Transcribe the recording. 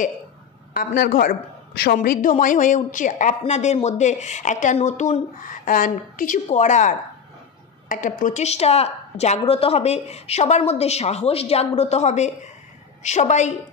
আপনার ঘর সমৃদ্ধময় হয়ে উঠছে। আপনাদের মধ্যে একটা নতুন কিছু করার একটা প্রচেষ্টা জাগ্রত হবে, সবার মধ্যে সাহস জাগ্রত হবে, সবাই।